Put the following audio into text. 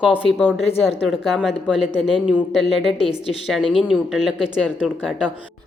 Coffee powder ചേർത്ത് കൊടുക്കാം. അതുപോലെ തന്നെ ന്യൂട്ടെല്ലയുടെ ടേസ്റ്റ് ഇഷ്ടമാണെങ്കിൽ ന്യൂട്ടെല്ലൊക്കെ ചേർത്ത് കൊടുക്കാം കേട്ടോ.